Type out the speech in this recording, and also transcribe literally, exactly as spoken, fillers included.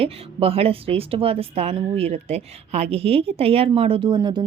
ಬಹಳ ಶ್ರೇಷ್ಠವಾದ ಸ್ಥಾನವೂ ಇರುತ್ತೆ. ಹಾಗೆ ಹೇಗೆ ತಯಾರು ಮಾಡೋದು ಅನ್ನೋದನ್ನು.